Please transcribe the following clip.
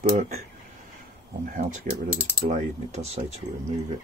Book on how to get rid of this blade, and it does say to remove it.